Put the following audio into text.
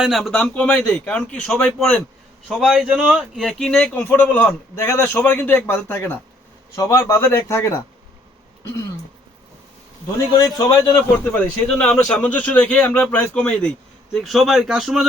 না, আমরা দাম কমাই দিই, কারণ কি সবাই পড়েন, সবাই যেন কিনে কমফোর্টেবল হন। দেখা যায় সবার কিন্তু এক বাজেট থাকে না, সবার বাজেট এক থাকে না, ধনী গরিব সবাই যেন পড়তে পারে, সেই জন্য আমরা সামঞ্জস্য রেখে আমরা প্রাইস কমিয়ে দিই, যে সবাই কাস্টমার।